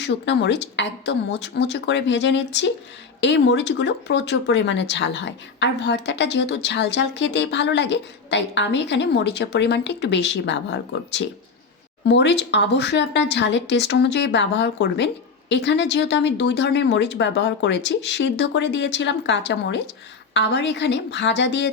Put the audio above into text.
শুকনো মরিচ একদম মুচমুচে করে ভেজে নিচ্ছি। এই মরিচগুলো প্রচুর পরিমাণে ঝাল হয়, আর ভর্তাটা যেহেতু ঝাল ঝাল খেতেই ভালো লাগে, তাই আমি এখানে মরিচের পরিমাণটা একটু বেশি ব্যবহার করছি। মরিচ অবশ্যই আপনার ঝালের টেস্ট অনুযায়ী ব্যবহার করবেন। এখানে যেহেতু আমি দুই ধরনের মরিচ ব্যবহার করেছি, সিদ্ধ করে দিয়েছিলাম কাঁচা মরিচ, আবার এখানে ভাজা দিয়ে।